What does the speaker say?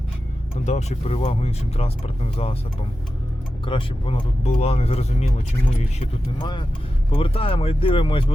Надавши перевагу іншим транспортним засобам. Краще б вона тут була, не зрозуміло, чому її ще тут немає. Повертаємо і дивимось.